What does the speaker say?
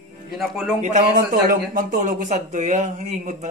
Ginakulong. Kita mo magtulog, magtulog ko sadto ya. Ingod ba?